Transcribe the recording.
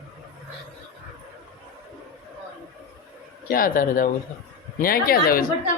ક્યાં તારે જવું છે? ત્યાં ક્યાં જવું છે?